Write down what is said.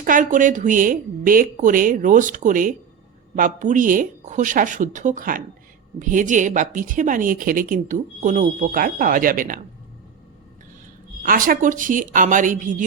পরিষ্কার করে ধুয়ে, বেক করে, রোস্ট করে বা পুড়িয়ে খোসা শুদ্ধ খান। ভেজে বা পিঠে বানিয়ে খেলে কিন্তু কোনো উপকার পাওয়া যাবে না। আশা করছি আমার এই ভিডিও।